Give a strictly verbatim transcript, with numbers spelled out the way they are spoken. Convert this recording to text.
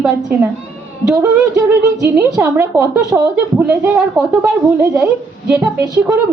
পাচ্ছি না। জরুরি জরুরি জিনিস আমরা কত সহজে ভুলে যাই আর কতবার ভুলে যাই, যেটা বেশি করে।